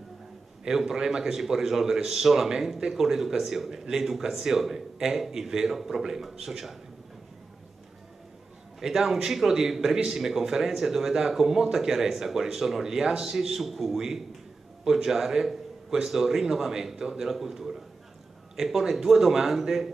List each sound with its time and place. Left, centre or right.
0.7 s a man's voice: centre
8.7 s a man's voice: centre